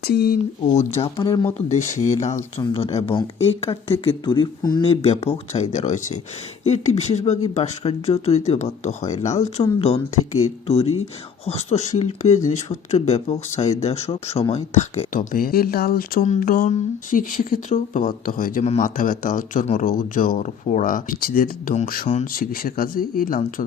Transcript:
চীন ও জাপানের মতো দেশে লাল চন্দন এবং এই কাঠ থেকে তৈরি পণ্যের ব্যাপক চাহিদা রয়েছে। এটি বিশেষভাবে ভাস্কর্য তৈরিতে ব্যবহৃত হয়। লাল চন্দন থেকে তৈরি হস্তশিল্পের জিনিসপত্রের ব্যাপক চাহিদা সব সময় থাকে। তবে এই লাল চন্দন চিকিৎসা ক্ষেত্রেও ব্যবহৃত হয়, যেমন মাথা ব্যথা, চর্মরোগ, জ্বর, ফোড়া, বিচ্ছেদের দংশন চিকিৎসার কাজে এই লাল চন্দন।